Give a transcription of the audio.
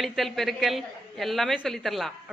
கழித்தல், பெருக்கல் எல்லாமே சொல்லித் தரலாம்.